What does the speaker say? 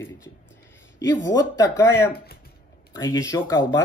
И вот такая еще колбаса.